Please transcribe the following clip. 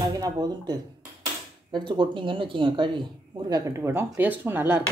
வீணாக போகுதுன்ட்டு எடுத்து கொட்டினீங்கன்னு வச்சுங்க, கழுவி ஊறுகாய் கெட்டு போயிடும். டேஸ்ட்டும் நல்லாயிருக்கும்.